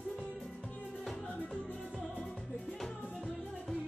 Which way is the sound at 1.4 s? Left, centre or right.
Centre.